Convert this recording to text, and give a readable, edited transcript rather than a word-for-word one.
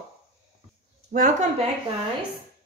Welcome back, guys.